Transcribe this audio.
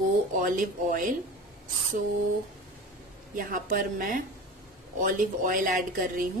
Olive oil. सो यहाँ पर मैं olive oil add कर रही हूँ।